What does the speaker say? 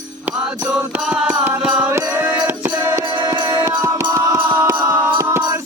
আজও তারা রয়েছে আমার।